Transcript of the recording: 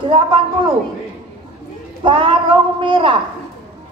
80. Barong Merah.